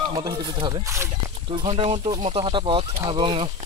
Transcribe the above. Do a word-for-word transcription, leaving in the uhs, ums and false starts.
মতো হেঁটে যেতে হবে, দু ঘন্টার মতো মতো হাঁটা পথ এবং।